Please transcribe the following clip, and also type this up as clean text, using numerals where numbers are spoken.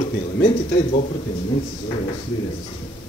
Element i taj dvoportni element se zove osli rezistor.